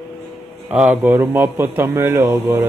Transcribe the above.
Ah, agora o mapa tá melhor, agora.